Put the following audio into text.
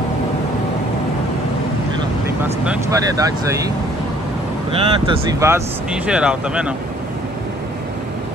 Tem bastante variedades aí. Plantas e vasos em geral, tá vendo?